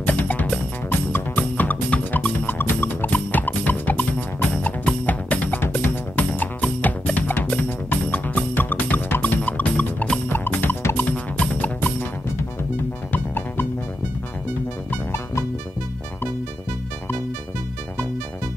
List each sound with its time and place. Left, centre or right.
0.0 s music: left
2.4 s music: left
10.2 s music: left
11.1 s music: left
13.1 s music: left